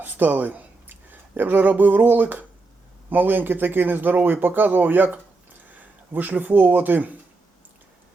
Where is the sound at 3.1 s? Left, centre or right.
Right.